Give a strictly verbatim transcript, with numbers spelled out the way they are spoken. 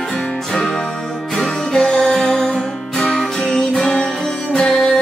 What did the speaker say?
ジョークが気にな